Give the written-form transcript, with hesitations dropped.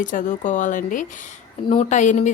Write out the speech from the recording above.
చదువుకోవాలండి. 108.